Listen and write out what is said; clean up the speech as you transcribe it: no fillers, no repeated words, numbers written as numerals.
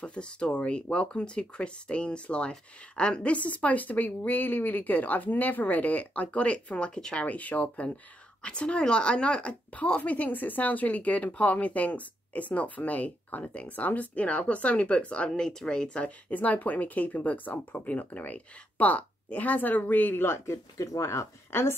Of the story. Welcome to Christine's life. This is supposed to be really, really good. I've never read it. I got it from like a charity shop, and I don't know, like, I know part of me thinks it sounds really good and part of me thinks it's not for me kind of thing. So I'm just, you know, I've got so many books that I need to read, so there's no point in me keeping books that I'm probably not going to read. But it has had a really like good write-up. And the